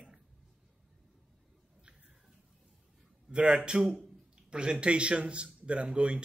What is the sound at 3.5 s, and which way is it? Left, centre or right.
Speech, right.